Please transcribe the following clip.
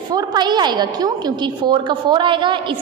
4 पाई आएगा। क्यों? क्योंकि 4 का 4 आएगा, इस।